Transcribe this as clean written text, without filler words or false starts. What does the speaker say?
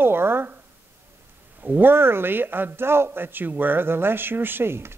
More worldly adult that you were, the less you received.